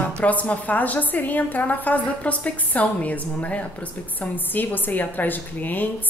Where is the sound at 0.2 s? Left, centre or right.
Left.